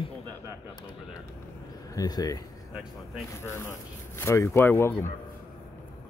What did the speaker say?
Hold that back up over there. Let me see. Excellent. Thank you very much. Oh, you're quite welcome.